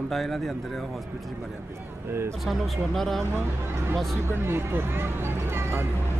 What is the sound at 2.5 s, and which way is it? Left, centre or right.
Speech, centre.